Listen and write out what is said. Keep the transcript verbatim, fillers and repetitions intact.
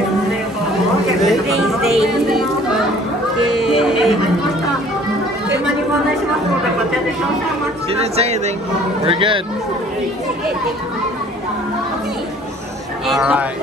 Today's day. Okay. She didn't say anything. We're good. All right.